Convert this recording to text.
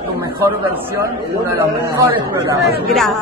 Tu mejor versión, uno de los mejores programas. Gracias.